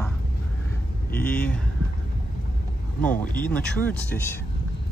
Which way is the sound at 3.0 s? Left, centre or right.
Centre.